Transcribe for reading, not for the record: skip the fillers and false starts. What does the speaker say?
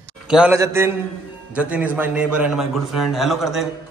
क्या हाल है Jatin? Jatin is my neighbour and my good friend. Hello कर दे।